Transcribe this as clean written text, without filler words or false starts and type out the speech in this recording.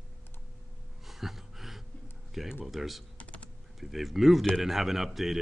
Okay, well, they've moved it and haven't updated.